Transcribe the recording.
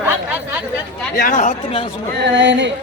ಅಣ್ಣ, 10 ಮ್ಯಾಲ ಸುಮ್ಮನೆ.